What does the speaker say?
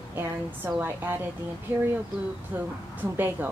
And so I added the Imperial Blue Plumbago.